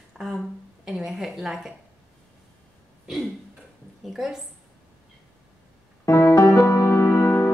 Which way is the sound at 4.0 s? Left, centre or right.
Centre.